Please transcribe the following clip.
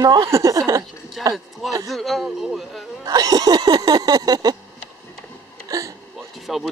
Non. 5, 4, 3, 2, 1. Bon, tu fais un beau.